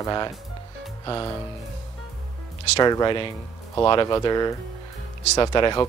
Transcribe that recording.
I'm at. I started writing a lot of other stuff that I hope